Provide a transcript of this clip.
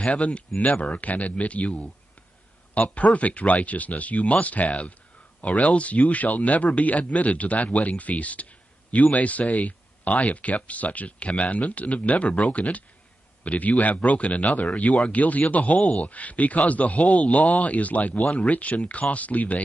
Heaven never can admit you. A perfect righteousness you must have, or else you shall never be admitted to that wedding feast. You may say, I have kept such a commandment and have never broken it. But if you have broken another, you are guilty of the whole, because the whole law is like one rich and costly veil.